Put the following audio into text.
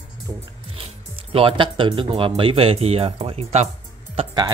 Loa chắc từ nước ngoài Mỹ về thì các bác yên tâm, tất cả.